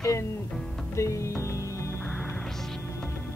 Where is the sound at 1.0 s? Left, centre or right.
Left.